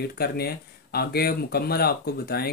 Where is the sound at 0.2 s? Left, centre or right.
Left.